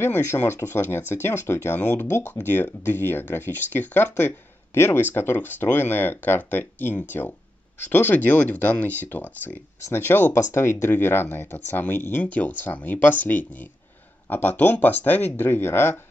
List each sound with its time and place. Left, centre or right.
0.0 s speech: left